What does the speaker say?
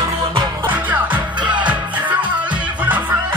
If you want to live with a friend.